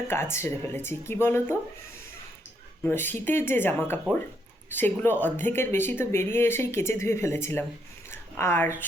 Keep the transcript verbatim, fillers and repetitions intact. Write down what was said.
কাজ সেরে ফেলেছি। কি বলো তো, শীতের যে জামা কাপড় সেগুলো অর্ধেকের বেশি তো বেরিয়ে এসেই কেচে ধুয়ে ফেলেছিলাম, আর।